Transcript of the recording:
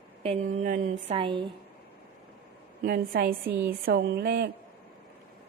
เป็นเงินไซซีทรงเลข